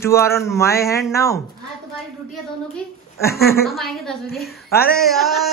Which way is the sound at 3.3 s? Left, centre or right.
Left.